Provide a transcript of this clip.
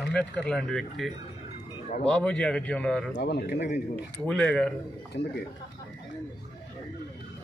అంబేద్కర్ లాంటి వ్యక్తి, బాబు జగజ్జీవన్ గారు, పూలే గారు. కిందకి.